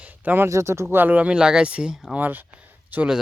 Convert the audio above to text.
তো আমার যতটুকু আলু আমি লাগাইছি আমার চলে।